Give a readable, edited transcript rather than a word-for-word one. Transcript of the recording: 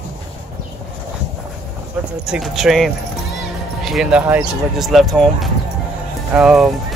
About to take the train here in the Heights. I just left home.